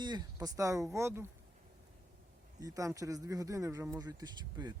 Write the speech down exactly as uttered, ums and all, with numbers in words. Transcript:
І поставив воду, і там через дві години вже можу йти щепити.